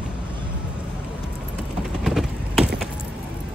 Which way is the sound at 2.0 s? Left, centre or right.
Centre.